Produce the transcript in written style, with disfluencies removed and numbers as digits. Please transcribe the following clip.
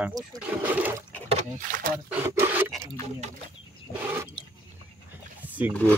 Segura.